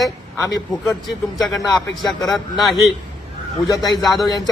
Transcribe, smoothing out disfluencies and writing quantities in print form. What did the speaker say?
आम्ही फुकटची तुमच्याकडनं अपेक्षा करत नाही. पूजाताई जाधव यांच्या.